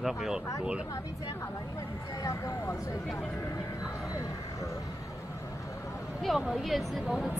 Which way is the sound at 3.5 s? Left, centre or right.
Left.